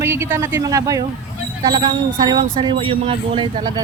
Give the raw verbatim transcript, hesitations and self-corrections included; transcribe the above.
Makikita natin mga bay, oh. Talagang sariwang-sariwa yung mga gulay talaga.